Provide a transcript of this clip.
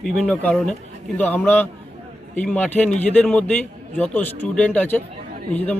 বিভিন্ন কারণে। কিন্তু আমরা এই মাঠে নিজেদের মধ্যেই যত স্টুডেন্ট আছে নিজেদের।